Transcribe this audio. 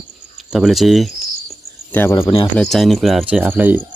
तपाईँले चाहिँ त्यहाँबाट पनि आफूलाई चाहिने कुराहरू चाहिँ आफूलाई।